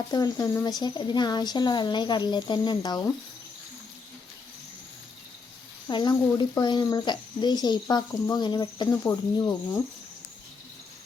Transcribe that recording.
പോലെ തോന്നും, പക്ഷേ ഇതിനാവശ്യമുള്ള വെള്ളം ഈ കടലയിൽ തന്നെ ഉണ്ടാവും. വെള്ളം കൂടിപ്പോയാൽ നമ്മൾ ഇത് ഷേപ്പാക്കുമ്പോൾ ഇങ്ങനെ പെട്ടെന്ന് പൊടിഞ്ഞു പോകും.